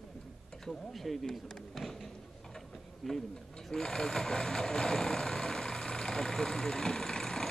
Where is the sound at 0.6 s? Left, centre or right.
Centre.